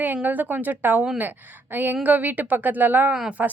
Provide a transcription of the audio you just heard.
எங்களது கொஞ்சம் டவுனு. எங்கள் வீட்டு பக்கத்துலலாம்.